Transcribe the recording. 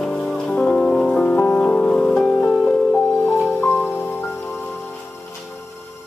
(no speech)